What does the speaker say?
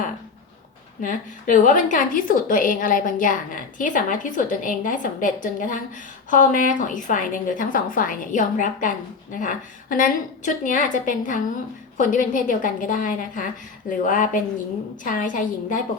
นะหรือว่าเป็นการพิสูจน์ตัวเองอะไรบางอย่างอะที่สามารถพิสูจน์ตนเองได้สำเร็จจนกระทั่งพ่อแม่ของอีกฝ่ายหนึ่งหรือทั้งสองฝ่ายเนี่ยยอมรับกันนะคะ เพราะนั้นชุดนี้จะเป็นทั้งคนที่เป็นเพศเดียวกันก็ได้นะคะ หรือว่าเป็นหญิงชายชายหญิงได้ปก